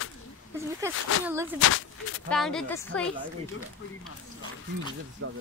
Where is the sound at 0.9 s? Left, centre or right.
Left.